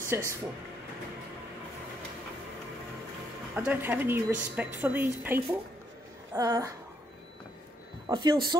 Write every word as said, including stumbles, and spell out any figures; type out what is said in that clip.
Successful. I don't have any respect for these people. Uh, I feel sorry.